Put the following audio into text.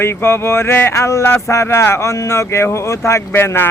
ওই কবরে আল্লাহ ছাড়া অন্য কেহ থাকবে না।